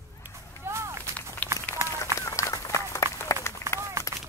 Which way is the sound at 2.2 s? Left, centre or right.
Left.